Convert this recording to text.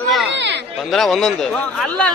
15 ಒಂದೊಂದು. ಅಲ್ಲ.